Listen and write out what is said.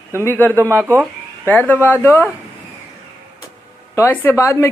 तुम भी कर दो माँ को, पैर दबा दो। टॉय से बाद में।